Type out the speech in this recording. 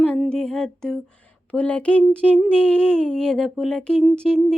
మంది హద్దు. పులకించింది ఎద పులకించింది.